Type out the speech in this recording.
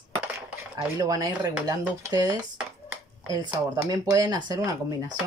Ahí lo van a ir regulando ustedes el sabor. También pueden hacer una combinación.